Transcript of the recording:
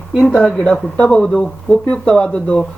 ಇಂತಹ ಗಿಡ ಹುಟ್ಟಬಹುದು, ಉಪಯುಕ್ತವಾದದ್ದು.